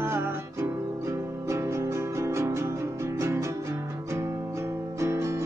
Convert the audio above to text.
Aku.